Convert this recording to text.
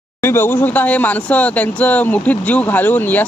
तुम्ही बघू शकता, हे माणसं त्यांचं मुठीत जीव घालून या.